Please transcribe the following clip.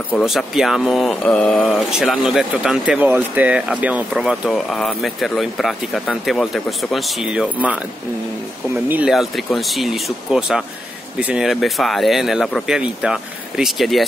Lo sappiamo, ce l'hanno detto tante volte, abbiamo provato a metterlo in pratica tante volte questo consiglio, ma come mille altri consigli su cosa bisognerebbe fare nella propria vita rischia di